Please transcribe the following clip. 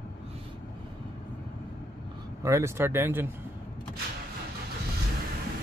All right, let's start the engine.